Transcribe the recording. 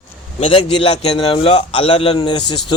మెదక్ జిల్లా కేంద్రంలో అల్లర్లను నిరసిస్తూ.